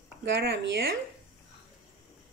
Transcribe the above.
Garam ya.